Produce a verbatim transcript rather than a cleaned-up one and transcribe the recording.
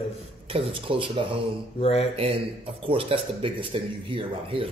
Because it's closer to home. Right. And, of course, that's the biggest thing you hear around here.